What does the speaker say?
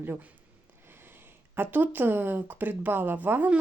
А тут придбала ванну.